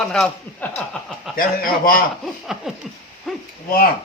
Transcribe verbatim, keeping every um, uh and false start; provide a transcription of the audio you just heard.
ครับ แกงเอาพอ ว่า